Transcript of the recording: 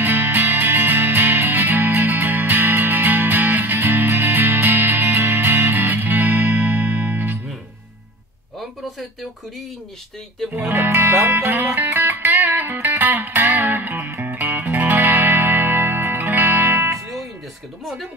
うん。アンプの設定をクリーンにしていても、やっぱ弾感が強いんですけど、まあでも。